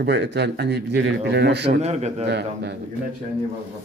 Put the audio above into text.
Это они делали перерасчет. Мосэнерго, да, там, иначе они вас.